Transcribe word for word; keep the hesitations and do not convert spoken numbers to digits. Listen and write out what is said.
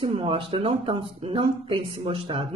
Se mostra, não, tão, não tem se mostrado.